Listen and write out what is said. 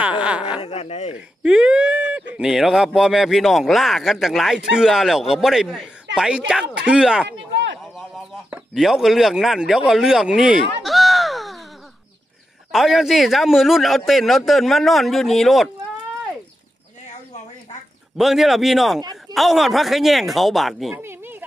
นี่เนาะครับ พ่อแม่พี่น้อง ลากันตั้งหลายเทื่อแล้วก็บ่ได้ไปจักเทื่อ เดี๋ยวก็เรื่องนั่น เดี๋ยวก็เรื่องนี่ เอาจังซี่ซะ มื้อรุ่นเอาเต็นท์เอาเติ้นมานอนอยู่นี่โลด เบิ่งติล่ะพี่น้อง เอาฮอดผักขะแยงเขาบาดนี้